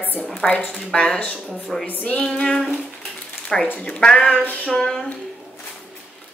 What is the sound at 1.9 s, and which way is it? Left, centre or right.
Music, left.